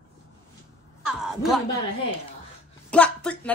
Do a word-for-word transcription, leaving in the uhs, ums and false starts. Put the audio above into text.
Ah, Glock, About a hair. Glock three. Now.